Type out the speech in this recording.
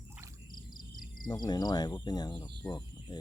นกน้อยๆ บ่เป็นหยังดอก พวก